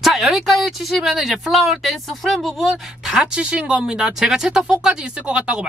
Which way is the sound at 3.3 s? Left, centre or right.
Right.